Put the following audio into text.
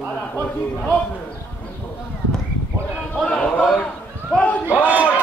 Chodź!